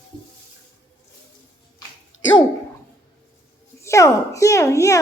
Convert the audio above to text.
Yo. Yo, yo, yo.